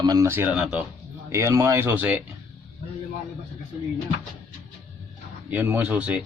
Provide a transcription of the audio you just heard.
Man nasira na to. Iyon mo nga yung susi. Wala lumalabas sa gasolina. Iyon mo yung susi.